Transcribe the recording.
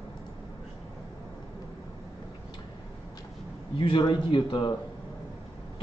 User ID — это